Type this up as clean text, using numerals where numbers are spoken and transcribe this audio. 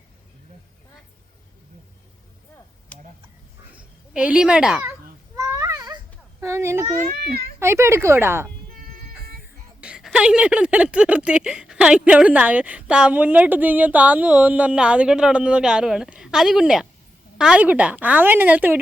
എലിമട. ആ നിന്നെ ഇപ്പൊ എടുക്കൂടാ. അതിനവിടെ നിലത്ത് നിർത്തി അതിനവിടെ മുന്നോട്ട് നീങ്ങിയ താന്നു പോകുന്ന പറഞ്ഞാൽ ആദ്യക്കൂട്ടൻ അവിടെ നിന്ന് കാറുവാണ്. ആദ്യക്കുട്ടിയാ, ആദ്യക്കുട്ടാ, അവനെ നിലത്ത്.